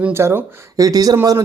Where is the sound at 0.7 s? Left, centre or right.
Right.